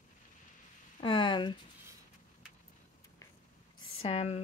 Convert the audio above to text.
Some